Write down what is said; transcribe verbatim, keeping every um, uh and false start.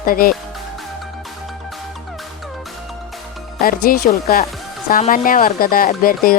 ಅರ್ಜಿ ಶುಲ್ಕ: ಸಾಮಾನ್ಯ ವರ್ಗದ ಅಭ್ಯರ್ಥಿಗಳು.